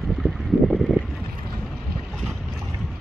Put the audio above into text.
(no speech)